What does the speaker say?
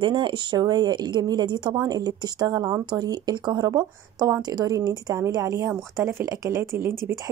عندنا الشواية الجميلة دي طبعا اللي بتشتغل عن طريق الكهرباء، طبعا تقدري ان انت تعملي عليها مختلف الأكلات اللي انت بتحبيها.